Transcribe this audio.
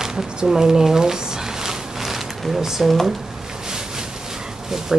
I have to do my nails real soon.